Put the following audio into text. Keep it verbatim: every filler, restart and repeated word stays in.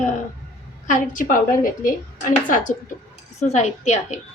खारीकची powder घेतली आणि साजूक तूप असं साहित्य आहे.